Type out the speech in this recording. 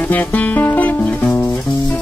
(no speech)